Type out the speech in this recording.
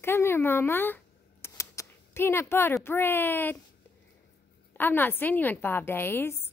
Come here, Mama. Peanut butter bread. I've not seen you in 5 days.